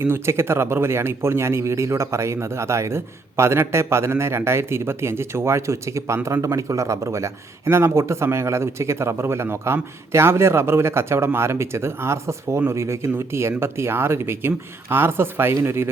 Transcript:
ഇന്ന് ഉച്ചയ്ക്കത്തെ റബ്ബർ വിലയാണ് ഇപ്പോൾ ഞാൻ ഈ വീഡിയോയിലൂടെ പറയുന്നത്. അതായത് 18/11/2025 ചൊവ്വാഴ്ച ഉച്ചയ്ക്ക് 12 മണിക്കുള്ള റബ്ബർ വില. എന്നാൽ നമുക്ക് ഒട്ടും സമയം കളയാതെ ഉച്ചയ്ക്കത്തെ റബ്ബർ വില നോക്കാം. രാവിലെ റബ്ബർ വില കച്ചവടം ആരംഭിച്ചത് RSS 4-ന് ഒരു കിലോയ്ക്ക് 186 രൂപയ്ക്കും RSS 5-ന് ഒരു